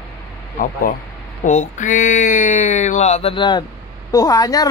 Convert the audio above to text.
Apa? Oke, lok tenan. Tuh anyar.